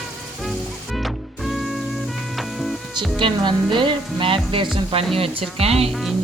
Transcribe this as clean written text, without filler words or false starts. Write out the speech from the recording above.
Chicken வந்து marination பண்ணி வச்சுருக்கேன்.